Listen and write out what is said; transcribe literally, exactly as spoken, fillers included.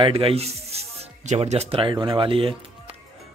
Ride guys, ज़बरदस्त ride होने वाली है।